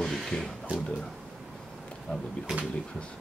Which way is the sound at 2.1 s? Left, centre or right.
Centre.